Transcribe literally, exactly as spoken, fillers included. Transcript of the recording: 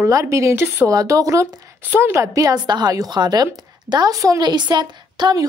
Birinci sola doğru, sonra biraz daha yuxarı, daha sonra isə tam